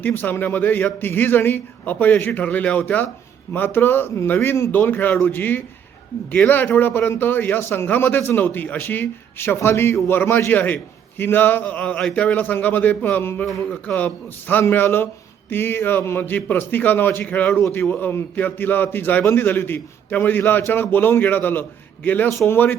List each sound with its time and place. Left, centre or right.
0.0 s speech: left
4.7 s speech: left
13.4 s speech: centre
13.8 s speech: left
20.4 s speech: left